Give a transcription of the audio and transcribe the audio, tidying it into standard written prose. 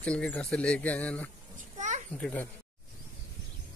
जिनके घर से लेके आए हैं ना, उनके घर।